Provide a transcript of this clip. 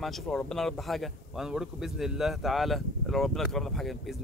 هنشوف لو ربنا رب حاجة، وهنوريكم بإذن الله تعالى لو ربنا كرمنا بحاجة بإذن.